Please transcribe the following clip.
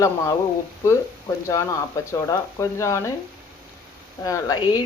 மாவு, உப்பு, கொஞ்சான ஆப்பச்சோடா, கொஞ்சானு.